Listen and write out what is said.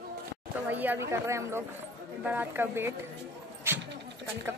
तो भैया अभी कर रहे हैं हम लोग बारात का वेट, पता नहीं कब।